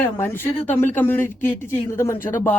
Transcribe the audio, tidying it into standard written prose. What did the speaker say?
മനുഷ്യർ തമ്മിൽ കമ്മ്യൂണിക്കേറ്റ് ചെയ്യുന്നത് മനുഷ്യരുടെ.